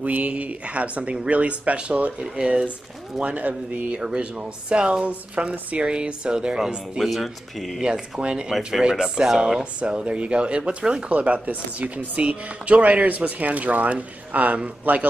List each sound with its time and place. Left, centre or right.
0.0 s speech: right
2.3 s speech: right
3.3 s speech: right
3.9 s speech: right
5.0 s speech: right
7.0 s speech: centre
7.8 s speech: right